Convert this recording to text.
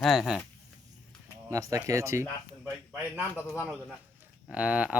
হ্যাঁ হ্যাঁ, নাস্তা খেয়েছি। ভাইয়ের নামটা তো জানো না।